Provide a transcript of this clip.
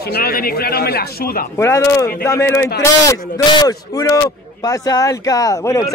Si no lo tenéis claro, me la suda. Jurado, dámelo en 3, 2, 1. Pasa Alca. Bueno,